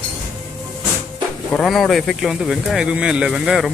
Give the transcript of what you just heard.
கொரோனாவோட எஃபெக்டில் வந்து வெங்காயம் எதுவுமே இல்லை. வெங்காயம் ரொம்ப